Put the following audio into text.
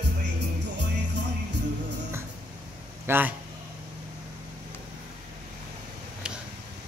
Rồi.